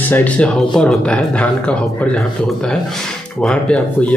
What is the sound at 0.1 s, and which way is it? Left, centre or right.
Speech, centre.